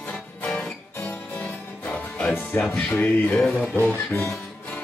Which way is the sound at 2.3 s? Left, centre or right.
Left.